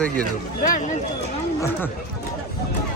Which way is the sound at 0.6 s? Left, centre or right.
Left.